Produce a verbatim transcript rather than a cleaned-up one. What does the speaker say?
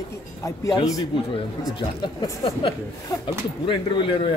I P R जल्दी पूछो यार, कुछ ज़्यादा अभी तो पूरा इंटरव्यू ले रहे हो।